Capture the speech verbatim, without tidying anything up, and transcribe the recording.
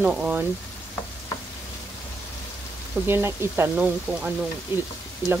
Noon, huwag niyo nang itanong kung anong il- ilang.